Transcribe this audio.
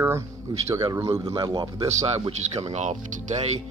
We've still got to remove the metal off of this side, which is coming off today.